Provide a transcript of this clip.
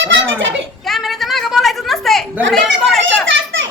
कॅमेऱ्याच्या मागे बोलायचं नसतंय, पुढे येऊन बोलायचं.